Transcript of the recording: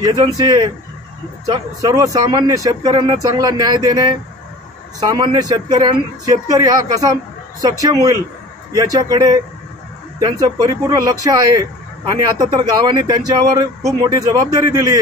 Agency आहे. सर्वसामान्य शेतकऱ्यांना चांगला न्याय देणे, सामान्य शेतकरी हा कसा सक्षम होईल याच्याकडे त्यांचं परिपूर्ण लक्ष आहे. आणि आता तर गावाने त्यांच्यावर खूप मोठी जबाबदारी दिली.